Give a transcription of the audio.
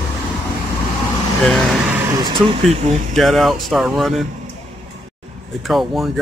And it was two people got out, started running. They caught one guy.